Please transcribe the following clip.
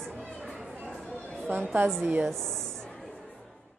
Fantasias.